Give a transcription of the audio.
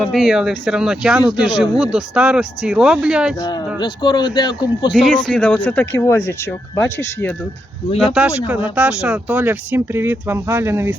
Молоді, але все одно тянуть і здорові. Живуть до старості, роблять. Да. Вже скоро декому по 100 років буде. Дивись, Ліда, оце такий возячок. Бачиш, їдуть. Ну, я Наташка, поняла, я поняла. Наташа, Толя, всім привіт вам, Галя, невістка.